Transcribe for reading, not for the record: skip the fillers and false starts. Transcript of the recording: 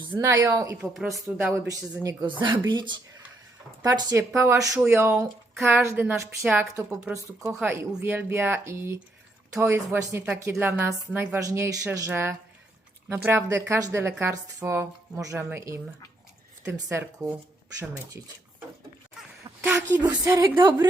Znają i po prostu dałyby się za niego zabić. Patrzcie, pałaszują. Każdy nasz psiak to po prostu kocha i uwielbia i to jest właśnie takie dla nas najważniejsze, że naprawdę każde lekarstwo możemy im w tym serku przemycić. Taki był serek dobry.